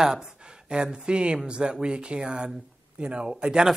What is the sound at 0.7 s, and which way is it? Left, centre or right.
Speech, right.